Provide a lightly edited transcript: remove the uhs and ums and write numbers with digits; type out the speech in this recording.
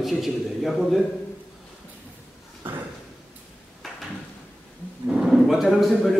Seçimi de yapıldı. Vatanımızın böyle